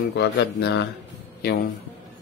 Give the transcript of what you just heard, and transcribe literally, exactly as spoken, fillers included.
Ko agad na yung.